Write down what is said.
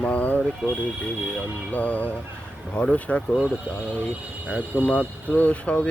আমার করে দেবে আল্লাহ, ভরসা কর তাই একমাত্র সবে।